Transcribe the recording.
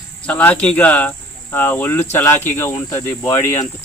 చలాకీగా, ఒళ్ళు చలాకీగా ఉంటుంది, బాడీ అంత.